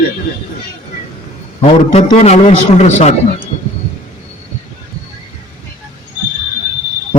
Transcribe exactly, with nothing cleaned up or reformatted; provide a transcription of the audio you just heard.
ಅವ್ರ ತತ್ವನ ಅಳವಡಿಸ್ಕೊಂಡ್ರೆ ಸಾಕು.